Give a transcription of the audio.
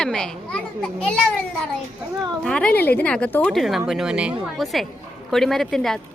അമ്മേ. എല്ലാവരും തറയിലല്ലേ, ഇതിനകത്തോട്ടിടണം പൊന്നുമോനെ. പൂസേ, കൊടിമരത്തിന്റെ.